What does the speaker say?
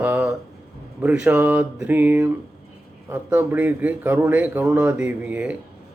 விருஷாத்ரீம் அர்த்தம் அப்படி இருக்கு. கருணே கருணாதேவியே.